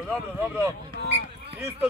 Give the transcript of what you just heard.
Dobro, dobro. Isto.